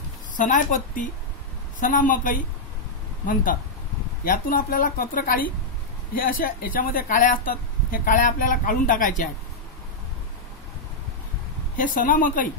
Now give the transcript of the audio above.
सनाय पत्ती, सना मकई म्हणतात. यातून आपल्याला कचरा काळी हे अशा याच्यामध्ये काळ्या असतात, हे काळ्या आपल्याला काढून टाकायचे आहेत. हे सना मकई.